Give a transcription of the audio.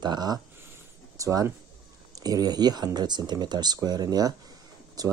Ta a. Chuan area hi 100 centimeter square ania. Chuan.